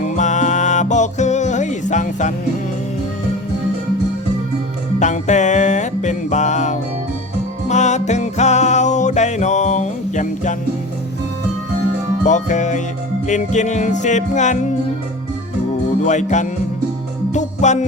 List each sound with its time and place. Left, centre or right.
0.0 s music: left
4.9 s music: left
12.2 s music: left
16.0 s music: left